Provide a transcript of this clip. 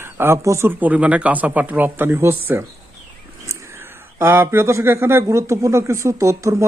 প্রচুর পরিমাণে কাঁচা পাট রপ্তানি হচ্ছে। প্রিয় দর্শক, এখানে গুরুত্বপূর্ণ কিছু তথ্যের।